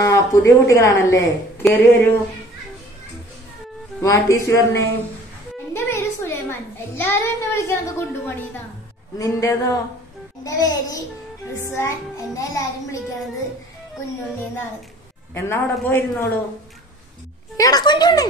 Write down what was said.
ആ, പുതിയ കുട്ടികളാണല്ലേ, കേറി വരൂ. What is your name? എന്റെ പേര് സുലൈമാൻ. എല്ലാരും എന്നെ വിളിക്കണത് ഗുണ്ടുമണി എന്നാണ്. നിന്റേതോ? എന്റെ പേര് റിസ്വാൻ. എന്നെ എല്ലാരും വിളിക്കണത് കുഞ്ഞുണ്ണി എന്നാണ്. എന്നാ അവിടെ പോയിരുന്നോളൂ. എടാ കുഞ്ഞുണ്ണി.